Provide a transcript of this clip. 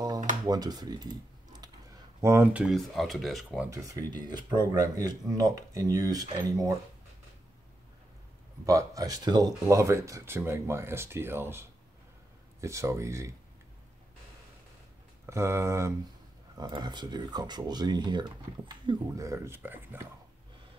123D. 1 2 Autodesk 123D. This program is not in use anymore, but I still love it to make my STLs. It's so easy. I have to do Control Z here. Ooh, there it's back now.